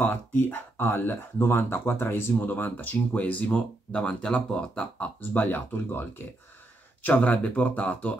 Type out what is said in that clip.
Infatti al 94esimo, 95esimo davanti alla porta ha sbagliato il gol che ci avrebbe portato